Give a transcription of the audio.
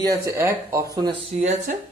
আছে 1, অপশনে সি আছে।